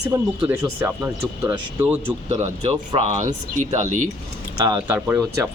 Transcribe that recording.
সেভেনভুক্ত দেশ হচ্ছে আপনার যুক্তরাষ্ট্র, যুক্তরাজ্য, ফ্রান্স, ইতালি, তারপরে হচ্ছে।